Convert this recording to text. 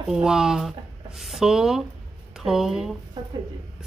와, 서, 터, 서태지.